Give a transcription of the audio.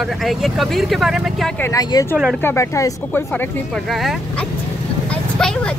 और ये कबीर के बारे में क्या कहना है? ये जो लड़का बैठा है इसको कोई फर्क नहीं पड़ रहा है। अच्छा ही।